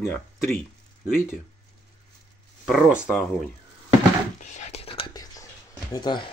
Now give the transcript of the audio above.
Дня. 3. Видите? Просто огонь. Блять, это капец. Это.